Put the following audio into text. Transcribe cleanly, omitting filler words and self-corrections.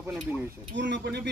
पूर्णपणे बिनविषारी. पूर्णपणे.